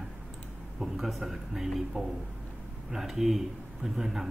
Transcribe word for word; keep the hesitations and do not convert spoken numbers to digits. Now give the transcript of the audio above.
ผมก็ search ใน repo เวลาที่เพื่อนๆทำ